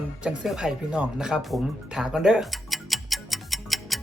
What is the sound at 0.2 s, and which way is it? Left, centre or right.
Music, centre.